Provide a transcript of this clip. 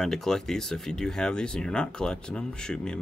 To collect these, so if you do have these and you're not collecting them, shoot me a